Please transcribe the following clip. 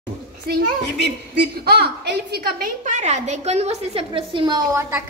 Sim. Ó, ele fica bem parado. Aí quando você se aproxima ou ataca.